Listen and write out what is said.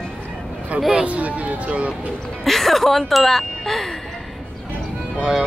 片足だけめっちゃ上がってる。本当だ。おはよう。